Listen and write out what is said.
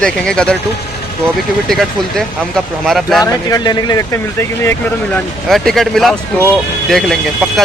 देखेंगे गदर 2। तो अभी क्योंकि टिकट फुल थे, हमारा प्लान टिकट लेने के लिए देखते मिलते क्यों नहीं, एक में तो मिला नहीं। अगर टिकट मिला तो देख लेंगे पक्का।